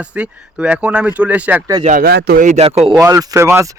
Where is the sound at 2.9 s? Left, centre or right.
Right.